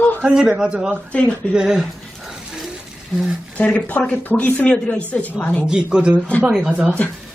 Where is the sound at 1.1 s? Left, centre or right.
Centre.